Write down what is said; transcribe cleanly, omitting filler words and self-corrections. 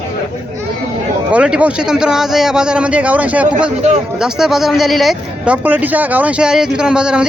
Quality पाहू शकता मित्रांनो. आज या बाजारामध्ये गावरान शेळ्या खूपच जास्त बाजारामध्ये आलेल्या आहेत. टॉप क्वालिटीच्या गावरान शेळ्या आल्या आहेत मित्रांनो बाजारामध्ये.